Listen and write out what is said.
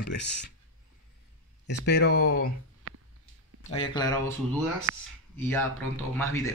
Espero haya aclarado sus dudas y ya pronto más videos.